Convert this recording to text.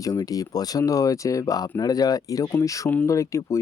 জমিটি পছন্দ হয়েছে বা আপনারা যারা এরকমই সুন্দর একটি।